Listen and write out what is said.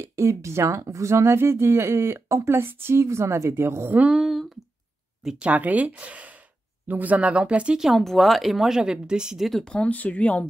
Eh bien, vous en avez des en plastique, vous en avez des ronds, des carrés. Donc, vous en avez en plastique et en bois. Et moi, j'avais décidé de prendre celui en